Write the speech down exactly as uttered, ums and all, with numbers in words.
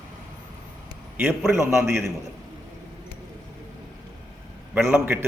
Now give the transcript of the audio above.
April ഒന്നാം തീയതി മുതൽ വെള്ളം കെട്ടി.